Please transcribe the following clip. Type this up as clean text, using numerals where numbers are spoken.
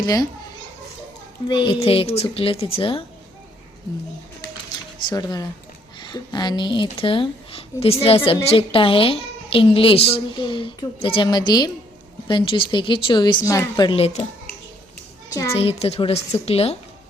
इथे एक चुकलं तिचं. सोड बाळा. आणि इथं तिसरा सब्जेक्ट आहे इंग्लिश. दोन तीन चुक. त्याच्यामध्ये 25पैकी 24 मार्क पडले. तर तिचं इथं थोडंसं चुकलं.